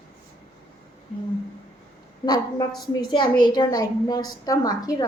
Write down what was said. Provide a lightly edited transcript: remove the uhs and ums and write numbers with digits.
Night mask মিশে আমি এইটা নাইট মাস্কটা মাখিয়ে।